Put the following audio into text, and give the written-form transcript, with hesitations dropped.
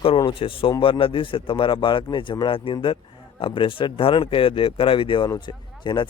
કરવાનું છે? સોમવારના દિવસે તમારા બાળકને જમણા હાથની અંદર આ બ્રેસલેટ ધારણ કરાવી દેવાનું છે, જેનાથી.